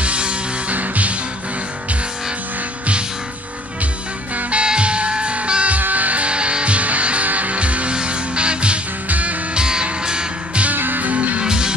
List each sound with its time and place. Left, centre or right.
0.0 s music: right
4.5 s music: right
5.8 s music: right
10.8 s music: right
11.4 s music: centre